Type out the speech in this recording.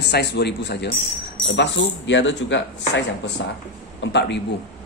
Saiz 2000 saja. Lepas tu dia ada juga saiz yang besar, 4000.